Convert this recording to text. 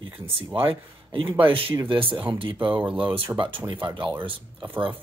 You can see why. And you can buy a sheet of this at Home Depot or Lowe's for about $25 for a